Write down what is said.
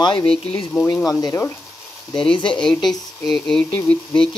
My vehicle is moving on the road. There is a 80 vehicle.